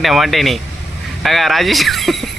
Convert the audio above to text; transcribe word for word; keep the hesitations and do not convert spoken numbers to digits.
मोठ्याने. का राजेश?